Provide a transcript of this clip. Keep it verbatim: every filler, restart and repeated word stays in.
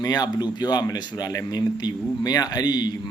မင်းကဘယ်လိုပြောရမလဲဆိုတာလည်းမင်းမသိဘူး။မင်းကအဲ့ဒီ